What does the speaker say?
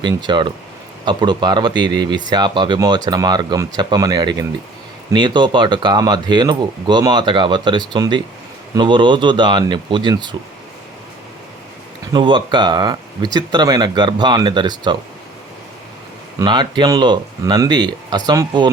శపించాడు. అప్పుడు పార్వతీదేవి శాప విమోచన మార్గం చెప్పమని అడిగింది. నీతో పాటు కామధేనువు గోమాతగా అవతరిస్తుంది. నువ్వు రోజు దాన్ని పూజించు. నువ్వొక్క విచిత్రమైన గర్భాన్ని ధరిస్తావు. నాట్యంలో నంది అసంపూర్ణ.